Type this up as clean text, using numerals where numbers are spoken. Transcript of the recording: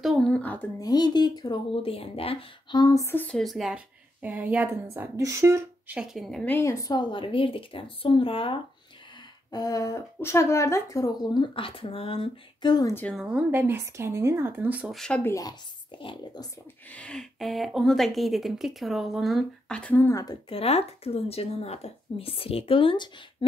Onun adı nə idi? Koroğlu deyəndə hansı sözlər yadınıza düşür şəklində müəyyən sualları verdikdən sonra uşaqlardan Koroğlunun atının, qılıncının və məskəninin adını soruşa bilərsiniz, dəyərli dostlar. Onu da qeyd edim ki, Koroğlunun atının adı Qırat, qılıncının adı Misri qılınc.